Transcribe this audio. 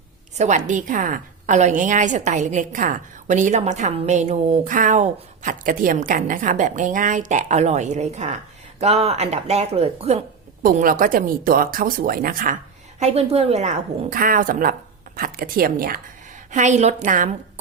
สวัสดีค่ะ อร่อยง่ายๆสไตล์เล็กๆค่ะ วันนี้เรามาทำเมนูข้าวผัดกระเทียมกันนะคะ แบบง่ายๆ แต่อร่อยเลยค่ะ ก็อันดับแรกเลยเครื่องปรุงเราก็จะมีตัวข้าวสวยนะคะ ให้เพื่อนๆเวลาหุงข้าวสำหรับผัดกระเทียมเนี่ย ให้ลดน้ำ